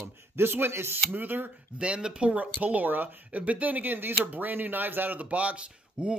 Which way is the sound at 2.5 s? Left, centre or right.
Right.